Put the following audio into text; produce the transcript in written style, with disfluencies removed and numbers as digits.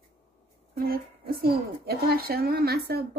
Mas, assim, eu tô achando uma massa